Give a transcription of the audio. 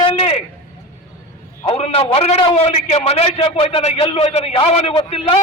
ಅವ್ರನ್ನ ಹೊರಗಡೆ ಹೋಗ್ಲಿಕ್ಕೆ ಮಲೇಷ್ಯಾಕ್ಕೆ ಹೋಯ್ತಾನೆ, ಎಲ್ಲಿ ಹೋಯ್ತಾನೆ ಯಾವನಿಗೆ ಗೊತ್ತಿಲ್ಲ.